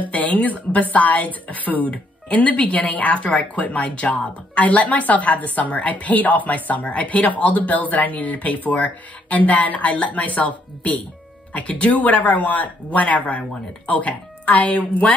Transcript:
Things besides food. In the beginning, after I quit my job, I let myself have the summer. I paid off my summer. I paid off all the bills that I needed to pay for, and then I let myself be. I could do whatever I want, whenever I wanted. Okay. I went